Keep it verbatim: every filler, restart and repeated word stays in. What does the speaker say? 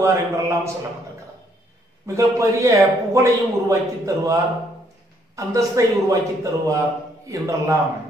என்றெல்லாம் சொல்லப்பட்டிருக்கிறது. மிகப்பெரிய புகழையும் உருவாக்கி தருவார், அந்தஸ்தை உருவாக்கி தருவார் என்றெல்லாம்.